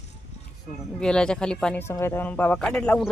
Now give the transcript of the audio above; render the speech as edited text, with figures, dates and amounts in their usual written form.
वेलाच्या खाली पाणी संगायचं म्हणून बाबा काढे लावून.